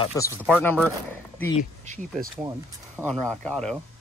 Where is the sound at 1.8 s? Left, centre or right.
Right.